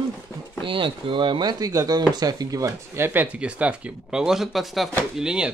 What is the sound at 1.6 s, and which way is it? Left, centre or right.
Speech, right.